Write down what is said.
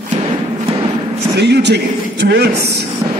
Saluting towards.